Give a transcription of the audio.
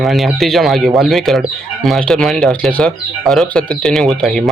आणि हत्येच्या मागे वाल्मिक कराड मास्टरमाइंड असल्याचा आरोप सातत्याने होत आहे.